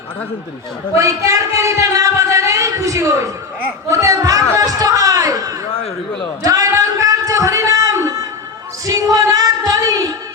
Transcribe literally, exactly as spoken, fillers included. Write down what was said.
ওই ক্যারক্যারিটা না বাজালেই খুশি হই, ওতে ভাব নষ্ট হয়। জয় ডঙ্কার যে হরিনাম সিংহনাথ ধ্বনি।